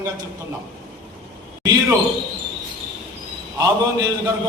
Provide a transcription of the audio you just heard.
చెప్తున్నాం. మీరు ఆదోని నియోజకవర్గం.